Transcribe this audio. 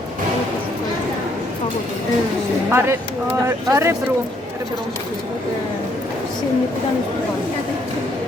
А ребро? Ребро. Всім нікуди не вступаю.